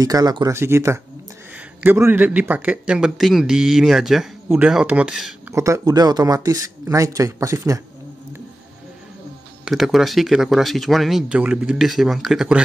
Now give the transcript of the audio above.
Akurasi kita. Gak perlu dipakai, yang penting di ini aja udah otomatis naik coy pasifnya. Crit akurasi, crit akurasi. Cuman ini jauh lebih gede sih bang crit akurasi.